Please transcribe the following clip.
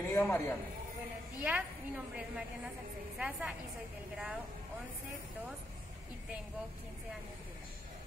Bienvenida, Mariana. Buenos días, mi nombre es Mariana Salcedo Isaza y soy del grado 11-2 y tengo 15 años de edad.